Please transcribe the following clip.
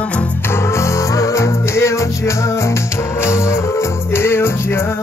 Eu te amo, eu te amo.